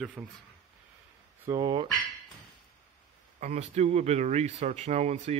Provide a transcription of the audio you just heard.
Difference. So I must do a bit of research now and see